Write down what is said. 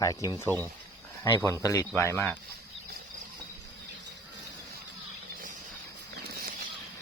ไผ่กิมซุงให้ผลผลิตไวมาก